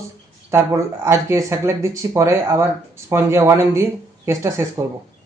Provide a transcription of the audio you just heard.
তারপর আজকে স্যাকলেক দিচ্ছি, পরে আবার স্পঞ্জিয়া 1M দিয়ে কেসটা শেষ করব।